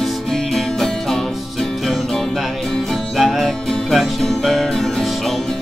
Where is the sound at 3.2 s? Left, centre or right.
Centre.